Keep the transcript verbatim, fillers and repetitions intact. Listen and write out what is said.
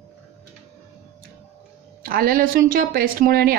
आलं लसूणच्या पेस्टमुळे आणि.